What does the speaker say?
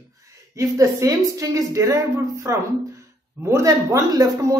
If the same string is derived from more than one leftmost